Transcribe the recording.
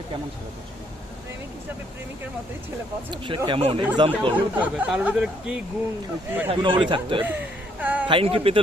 কেমন ছেলে পছন্দ? প্রেমিক হিসাবে প্রেমিকের মতোই ছেলে পছন্দ। সেটা কেমন এক্সাম্পল? তার ভিতরে কি গুণ গুণাবলী থাকতে হবে। ফাইনকে পেতে।